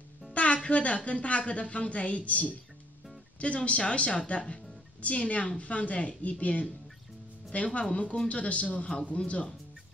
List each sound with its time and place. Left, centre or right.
0.3 s music: left
0.7 s a woman's voice: left